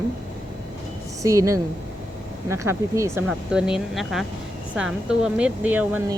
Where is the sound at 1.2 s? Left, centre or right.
Centre.